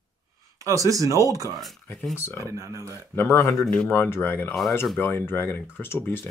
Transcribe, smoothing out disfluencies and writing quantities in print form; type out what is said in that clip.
Oh, so this is an old card. I think so. I did not know that. Number 100, Numeron Dragon, Odd Eyes Rebellion Dragon, and Crystal Beast